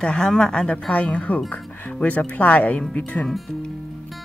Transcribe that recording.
The hammer and the prying hook with a plier in between.